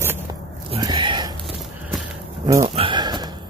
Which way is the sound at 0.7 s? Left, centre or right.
Centre.